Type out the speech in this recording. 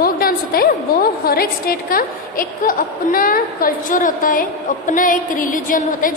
Folk dance होता है वो हर एक स्टेट का एक अपना कल्चर होता है, अपना एक रिलीजन होता है।